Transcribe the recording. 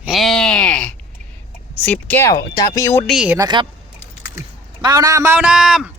แหม10 แก้วจากพี่อูดดี้นะครับ เมาน้ำเมาน้ำ